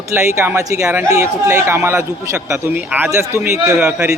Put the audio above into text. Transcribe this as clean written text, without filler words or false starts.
कुठल्याही कामाची गॅरंटी आहे, कुठल्याही कामाला झुकू शकता तुम्ही. आजच तुम्ही खरेदी.